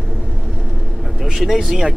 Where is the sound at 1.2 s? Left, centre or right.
Centre.